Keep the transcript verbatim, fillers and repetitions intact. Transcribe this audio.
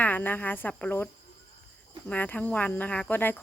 นะคะ สับปะรด มาทั้งวันนะคะ ก็ได้